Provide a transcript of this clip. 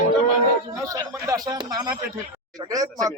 माझा जुना संबंध असा नाना पेठे. सगळ्यात.